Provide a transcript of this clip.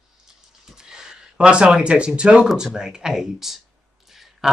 Well, that's how long it takes in total to make 8.